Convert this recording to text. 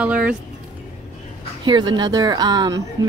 Here's another